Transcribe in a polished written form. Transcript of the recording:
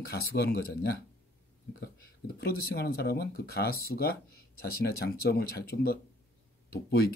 가수가 하는 거지 않냐. 그러니까 프로듀싱 하는 사람은 그 가수가 자신의 장점을 잘 좀 더 돋보이게.